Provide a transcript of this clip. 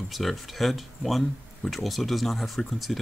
Observed head 1, which also does not have frequency.